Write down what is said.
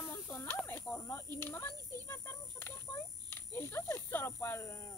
Amontonado, mejor no. Y mi mamá ni se iba a estar mucho tiempo ahí. Entonces solo para